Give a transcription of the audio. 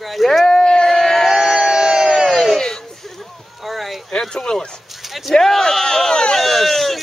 Yay! All right. And to Willis. And to Yes!